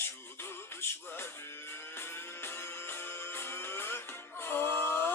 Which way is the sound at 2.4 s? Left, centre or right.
Left.